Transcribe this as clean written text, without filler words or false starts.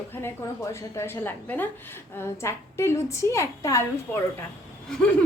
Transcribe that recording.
ওখানে কোনো পয়সা টয়সা লাগবে না। 4টে লুচি, একটা আলুর পরোটা।